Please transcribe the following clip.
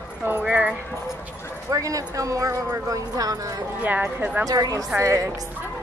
Well, we're gonna film more when we're going down a Yeah, because I'm fucking tired.